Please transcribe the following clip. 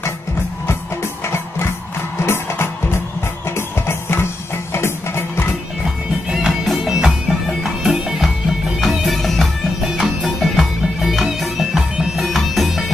(no speech)